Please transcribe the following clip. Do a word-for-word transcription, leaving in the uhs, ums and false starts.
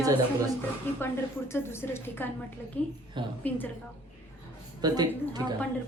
असं म्हणतात की पंढरपूरचं दुसरं ठिकाण म्हटलं की हां पिंजरगाव. हा, प्रत्येक ठिकाण. पंढरपूर.